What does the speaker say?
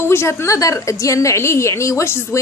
وجهه النظر ديالنا عليه، يعني واش زوين.